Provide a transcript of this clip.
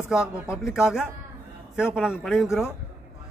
பப்ளிக்காக சேவை நாங்கள் பண்ணியிருக்கிறோம்.